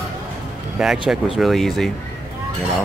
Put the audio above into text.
Bag check was really easy, you know.